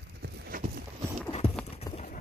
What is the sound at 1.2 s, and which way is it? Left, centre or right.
Clip-clop, centre.